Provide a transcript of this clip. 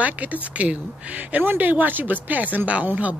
Black at the school. And one day while she was passing by on her